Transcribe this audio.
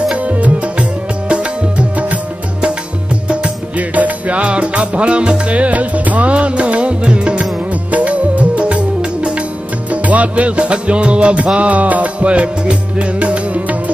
جیڑھے پیار دا بھرم تے شان ہوندن، وعدے سڄݨ وفا پئے کیتن۔